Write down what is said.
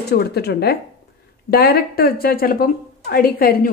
വെച്ച് കൊടുത്തിട്ടുണ്ട്. ഡയറക്റ്റ് വെച്ചാൽ ചിലപ്പം അടി കരിഞ്ഞു.